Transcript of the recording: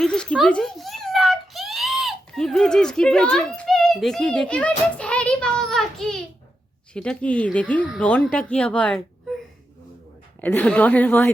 পেয়েছিস? কি পেয়েছিস? কি পেয়েছিস? কি পেয়েছিস? দেখি দেখি। এবার জাস্ট হ্যারি পাওয়া বাকি। সেটা কি? দেখি, রনটা কি আবার? রনের ভাই।